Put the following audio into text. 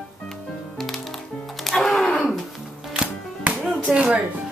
YouTubers.